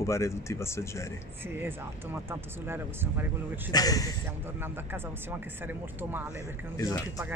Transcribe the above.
Occupare tutti i passeggeri. Sì, esatto, ma tanto sull'aereo possiamo fare quello che ci pare perché stiamo tornando a casa, possiamo anche stare molto male perché non dobbiamo più pagare.